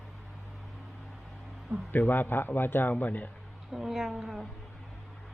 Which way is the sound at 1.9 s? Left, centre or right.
Left.